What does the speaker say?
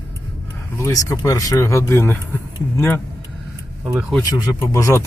Близько першої години дня, але хочу вже побажати.